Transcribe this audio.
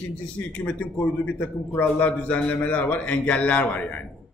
İkincisi hükümetin koyduğu bir takım kurallar, düzenlemeler var, engeller var yani.